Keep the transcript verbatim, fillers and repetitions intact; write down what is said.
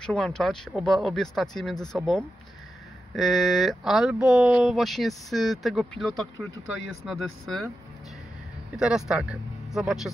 Przełączać oba, obie stacje między sobą. Yy, albo właśnie z tego pilota, który tutaj jest na desce. I teraz tak, zobaczcie.